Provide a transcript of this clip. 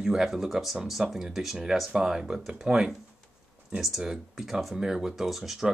You have to look up something in the dictionary, that's fine. But the point is to become familiar with those constructions.